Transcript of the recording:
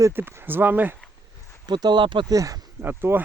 З вами поталапати, а то.